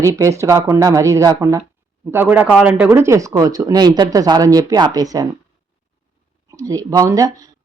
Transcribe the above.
మరీ పేస్ట్ కాకుండా మరీ ఇది కాకుండా ఇంకా కూడా కావాలంటే కూడా చేసుకోవచ్చు. నేను ఇంతటితో చాలని చెప్పి ఆపేసాను. అది బాగుందా?